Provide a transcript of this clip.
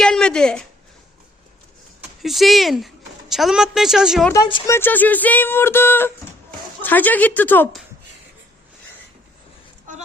Gelmedi. Hüseyin çalım atmaya çalışıyor. Oradan çıkmaya çalışıyor. Hüseyin vurdu. Taca gitti top.